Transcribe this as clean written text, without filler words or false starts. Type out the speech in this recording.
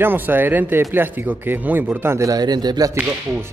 Tiramos adherente de plástico, que es muy importante el adherente de plástico.